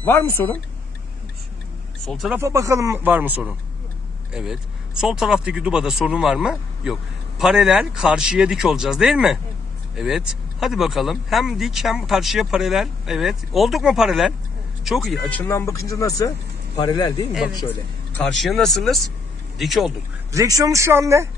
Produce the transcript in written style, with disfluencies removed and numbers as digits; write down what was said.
Var mı sorun? Sol tarafa bakalım, var mı sorun? Evet. Sol taraftaki dubada sorun var mı? Yok. Paralel karşıya dik olacağız değil mi? Evet. Hadi bakalım. Hem dik hem karşıya paralel. Evet. Olduk mu paralel? Çok iyi. Açından bakınca nasıl? Paralel değil mi? Evet. Bak şöyle. Karşıya nasılız? Dik olduk. Direksiyonumuz şu an ne?